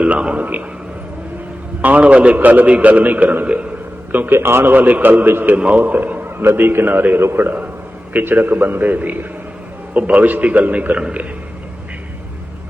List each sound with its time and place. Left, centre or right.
0.0 s a man's voice: centre
1.8 s a man's voice: right
4.4 s a man's voice: right
5.5 s a man's voice: right
6.2 s a man's voice: right; by 11.3 s centre